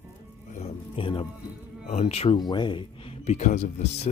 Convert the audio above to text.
in an untrue way because of the